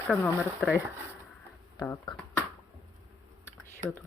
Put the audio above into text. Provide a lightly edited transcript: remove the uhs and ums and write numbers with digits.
Номер 3. Так. Що тут?